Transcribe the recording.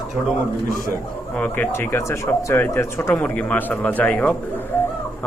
ছোট মুরগি বিশ্বের। ওকে, ঠিক আছে, সবচেয়ে ছোট মুরগি মাশাআল্লাহ। যাই হোক।